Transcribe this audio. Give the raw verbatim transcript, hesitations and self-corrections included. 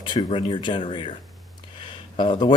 to run your generator. Uh, the way